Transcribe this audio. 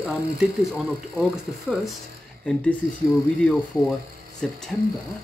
Did this on August the 1st, and this is your video for September.